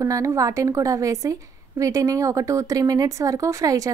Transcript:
వాటిని కూడా వేసి వీటిని ఒక 2-3 మినిట్స్ వరకు ఫ్రై.